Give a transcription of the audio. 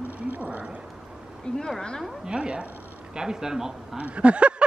You can go around it. You can go around that one? Yeah. Gabby's done it multiple times.